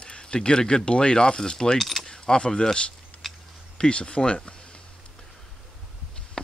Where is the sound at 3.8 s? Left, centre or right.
Left.